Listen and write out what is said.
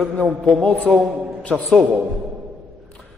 Pewną pomocą czasową.